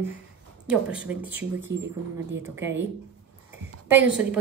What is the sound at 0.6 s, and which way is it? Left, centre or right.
Speech, centre.